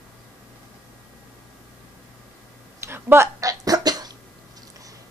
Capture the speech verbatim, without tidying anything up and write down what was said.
But.